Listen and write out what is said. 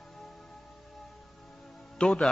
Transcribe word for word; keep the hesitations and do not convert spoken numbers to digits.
Toda